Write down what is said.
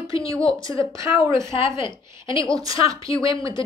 Open you up to the power of heaven, and it will tap you in with the